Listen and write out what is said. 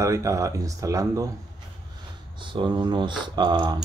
Instalando son unos